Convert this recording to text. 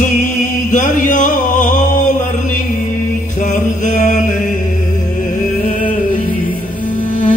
Daryolarning qarg'ani.